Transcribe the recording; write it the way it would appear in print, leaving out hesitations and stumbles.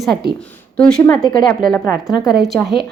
साठी तुळशी मातेकडे आपल्याला प्रार्थना करायची आहे.